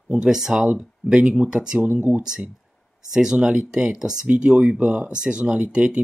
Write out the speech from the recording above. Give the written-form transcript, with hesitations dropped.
Und weshalb wenig Mutationen gut sind. Saisonalität. Das Video über Saisonalität.